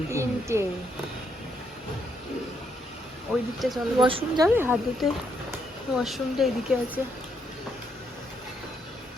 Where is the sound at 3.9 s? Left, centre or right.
Centre.